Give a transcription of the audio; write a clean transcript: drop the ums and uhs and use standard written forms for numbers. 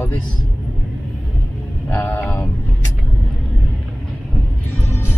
This?